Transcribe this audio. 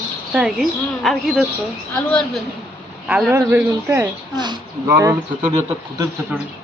তাই কি? আর কি দিচ্ছ? আলু আর বেগুন। আলু আর বেগুন, তাই? হ্যাঁ। জল হলো খিচুড়ি, একটা খুদের খিচুড়ি।